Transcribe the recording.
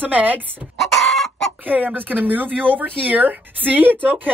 Some eggs. Okay, I'm just gonna move you over here. See, it's okay.